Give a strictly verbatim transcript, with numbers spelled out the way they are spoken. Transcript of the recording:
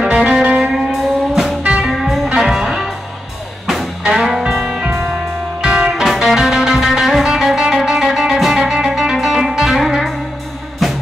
(no speech)